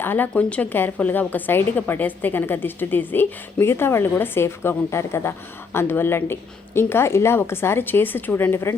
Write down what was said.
అలా కొంచెం కేర్ఫుల్గా ఒక సైడ్గా పడేస్తే కనుక దిష్టి తీసి మిగతా వాళ్ళు కూడా సేఫ్గా ఉంటారు కదా, అందువల్ల అండి. ఇంకా ఇలా ఒకసారి చేసి చూడండి ఫ్రెండ్స్.